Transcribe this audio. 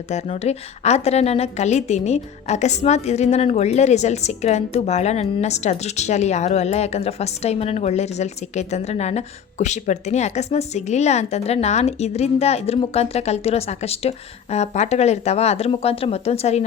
ನೋಡಿರಿ, ಆ ಥರ ನಾನು ಕಲಿತೀನಿ. ಅಕಸ್ಮಾತ್ ಇದರಿಂದ ನನಗೆ ಒಳ್ಳೆ ರಿಸಲ್ಟ್ ಸಿಕ್ಕರೆ ಅಂತೂ ಭಾಳ ನನ್ನಷ್ಟು ಅದೃಷ್ಟಶಾಲಿ ಯಾರೂ ಅಲ್ಲ. ಯಾಕಂದ್ರೆ ಫಸ್ಟ್ ಟೈಮ್ ನನಗೆ ಒಳ್ಳೆ ರಿಸಲ್ಟ್ ಸಿಕ್ಕೈತಂದ್ರೆ ನಾನು ಖುಷಿ ಪಡ್ತೀನಿ. ಅಕಸ್ಮಾತ್ ಸಿಗಲಿಲ್ಲ ಅಂತಂದ್ರೆ ನಾನು ಇದ್ರ ಮುಖಾಂತರ ಕಲ್ತಿರೋ ಸಾಕಷ್ಟು ಪಾಠಗಳಿರ್ತಾವೆ, ಅದ್ರ ಮುಖಾಂತರ ಮತ್ತೊಂದು ಸಾರಿ.